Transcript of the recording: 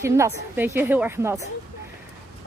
Nat, beetje heel erg nat.